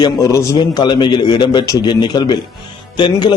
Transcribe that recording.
M ருஸ்வின் தலைமையில் இடம்பெற்ற இந்நிகழ்வில் தென்கிழக்கு